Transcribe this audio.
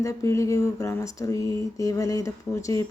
ಪೀಳಿಗೆಗೂ ಗ್ರಾಮಸ್ಥರು ಈ ದೇವಾಲಯದ ಪೂಜೆ.